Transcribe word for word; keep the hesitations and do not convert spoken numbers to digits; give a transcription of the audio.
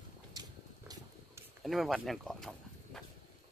อันนี้มันวัดหยังเกาะเนาะ?